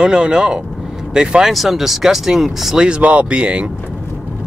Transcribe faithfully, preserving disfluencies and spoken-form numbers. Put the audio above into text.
No, no, no. They find some disgusting sleazeball being.